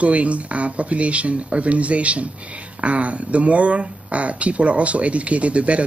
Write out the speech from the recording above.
Growing population, urbanization. The more people are also educated, the better.